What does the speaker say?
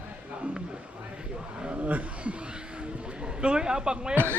เฮ้ยอาปากไหม